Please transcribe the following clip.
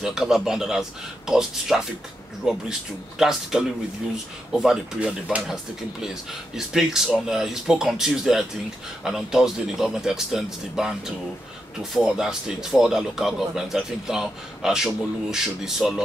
The Okada ban that has caused traffic robberies to drastically reduce over the period the ban has taken place. He spoke on Tuesday, I think, and on Thursday the government extends the ban to four other states, four other local governments. I think now Shomolu, Oshodi, Solo,